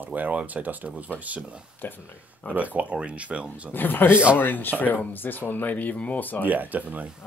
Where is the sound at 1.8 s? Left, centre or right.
Left.